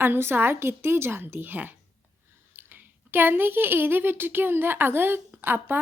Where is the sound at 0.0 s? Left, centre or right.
Right.